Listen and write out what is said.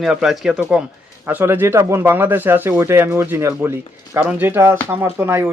Price কি এত কম? আসলে যেটা বোন বাংলাদেশে আছে ওইটাই আমি অরিজিনাল বলি, কারণ যেটা সামর্থ্য নাই।